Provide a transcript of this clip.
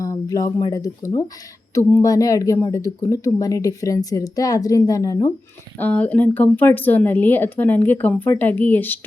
Vlog ಮಾಡೋದಕ್ಕೂ ತುಂಬಾ ಅಡುಗೆ ಮಾಡೋದಕ್ಕೂ ತುಂಬಾ ಡಿಫ್ರೆನ್ಸ್ ಇರುತ್ತೆ. ಆದ್ದರಿಂದ ನಾನು ನನ್ನ ಕಂಫರ್ಟ್ ಝೋನಲ್ಲಿ ಅಥವಾ ನನಗೆ ಕಂಫರ್ಟಾಗಿ ಎಷ್ಟು.